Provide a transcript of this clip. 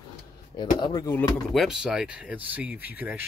And I'm going to go look on the website and see if you can actually